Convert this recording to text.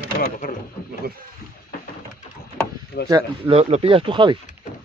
Cogerlo. Mejor. O sea, ¿lo pillas tú, Javi?